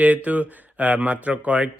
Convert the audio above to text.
যেহেতু মাত্র কয়েক।